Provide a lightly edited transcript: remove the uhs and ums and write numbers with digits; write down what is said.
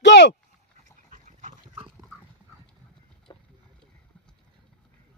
Go!